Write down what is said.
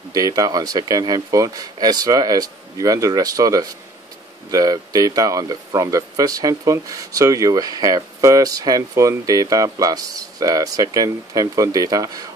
data on second handphone, as well as you want to restore the data from the first handphone. So you will have first handphone data plus second handphone data.